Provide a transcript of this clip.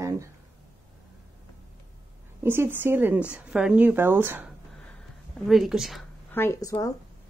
You see the ceilings for a new build, a really good height as well.